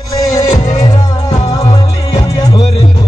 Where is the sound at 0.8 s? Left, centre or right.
Left.